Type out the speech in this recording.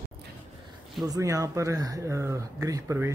दोस्तों यहाँ पर गृह प्रवेश।